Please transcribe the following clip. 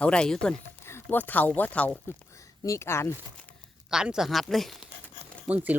เอาได้อยู่ตัวนี้ บ่เฒ่า บ่เฒ่า นี่การสหัสเลย มึงสิ